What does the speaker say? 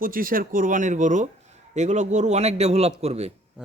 25-এর কোরবানির গরু, এগুলো গরু অনেক ডেভেলপ করবে।